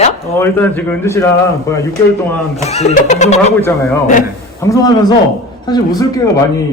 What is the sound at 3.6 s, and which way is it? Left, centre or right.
A man's voice, centre.